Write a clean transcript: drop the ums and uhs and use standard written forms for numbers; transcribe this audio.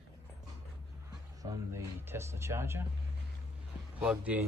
From the Tesla charger, plugged in.